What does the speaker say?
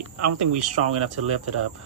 I don't think we're strong enough to lift it up.